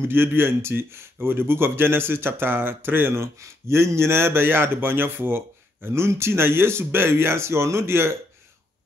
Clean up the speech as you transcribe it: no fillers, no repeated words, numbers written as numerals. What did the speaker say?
Nimdeɛ dua nti, ɛwɔ the Book of Genesis chapter 3 no, yɛn nyinaa bɛyɛ adebɔnyɛfoɔ. Ɛno nti na Yesu baa wiase, ɔno deɛ.